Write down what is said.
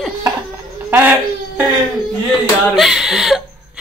ये यार।